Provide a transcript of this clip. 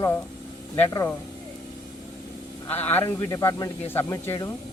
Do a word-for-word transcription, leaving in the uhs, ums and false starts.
Letter R and B డిపార్ట్మెంట్కి submit చేయడం.